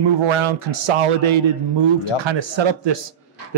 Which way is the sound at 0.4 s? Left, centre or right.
Right.